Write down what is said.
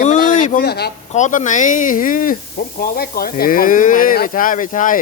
เฮ้ยผม เสื้อครับ ขอตอนไหน ผมขอไว้ก่อนตั้งแต่ก่อนปีใหม่นะครับ ไม่ใช่ไม่ใช่